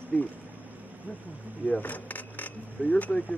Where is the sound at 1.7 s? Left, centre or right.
Left.